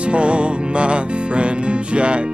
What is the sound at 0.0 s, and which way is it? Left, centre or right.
Music, right.